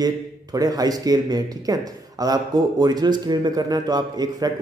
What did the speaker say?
ये थोड़े high scale में है, ठीक है। अगर आपको ओरिजिनल स्केल में करना है तो आप एक फ्रेट।